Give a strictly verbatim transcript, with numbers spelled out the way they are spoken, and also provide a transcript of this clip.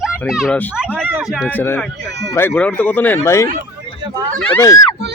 মানে ঘোড়ার বেচারা। ভাই, ঘোড়া উঠতে কত নেন ভাই? এ ভাই।